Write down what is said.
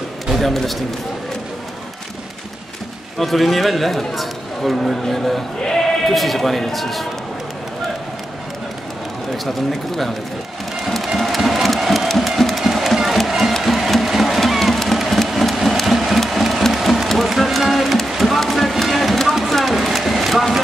Ei tea, millest tingitud. No tuli nii välja jah, et 3-0 meile küpsise panid, et siis eks nad on ikka tugevamad hetkel. Posledních 25, 20.